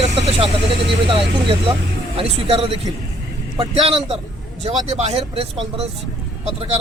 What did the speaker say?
अत्यंत शांततेने ते निवेदन ऐकून घेतलं आणि स्वीकारलं देखील. पण त्यानंतर जेव्हा ते बाहेर प्रेस कॉन्फरन्स पत्रकार.